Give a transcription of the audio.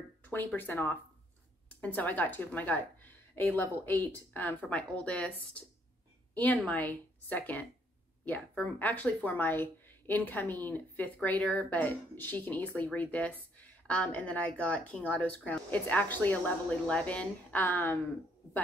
20% off. And so I got two of them. I got a level 8 for my oldest and my second. Yeah, for my incoming fifth grader, but she can easily read this. And then I got King Otto's Crown. It's actually a level 11, but